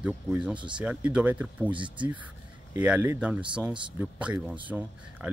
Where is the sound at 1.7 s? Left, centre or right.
Right.